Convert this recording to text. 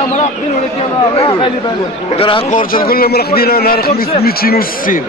مراقبين ولكن غالبا. قرعه courgette تقول لهم راه خدينا نهار الخميس 260.